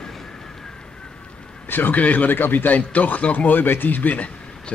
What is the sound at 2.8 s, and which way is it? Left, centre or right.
Speech, left.